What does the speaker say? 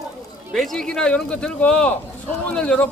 매직이나 이런 거 들고 소원을 여러.